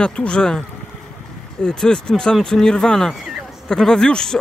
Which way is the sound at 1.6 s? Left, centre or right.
Centre.